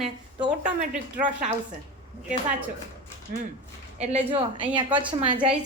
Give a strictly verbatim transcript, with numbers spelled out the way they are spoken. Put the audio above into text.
તો automatic trust આવશે કે સાચું. હમ એટલે જો અહીંયા કચ્છમાં જાય.